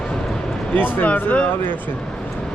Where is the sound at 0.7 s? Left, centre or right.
Left.